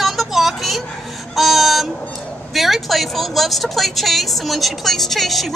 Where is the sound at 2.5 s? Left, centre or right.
Centre.